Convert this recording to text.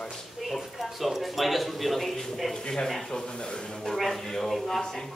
So my guess would be another meeting. Do you have any children that are gonna work on the OLPC?